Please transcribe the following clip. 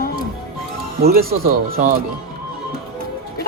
모르겠어서 정확하게.